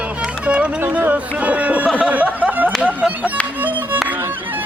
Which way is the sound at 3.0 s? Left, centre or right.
Right.